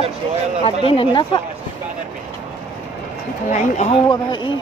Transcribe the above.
عدينا النفق طالعين اهو بقى إيه.